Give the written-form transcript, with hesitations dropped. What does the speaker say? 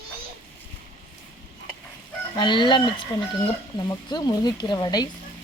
நல்லா மிக்ஸ் பண்ணிக்கோங்க. நமக்கு முருங்கைக்கீரை வடை.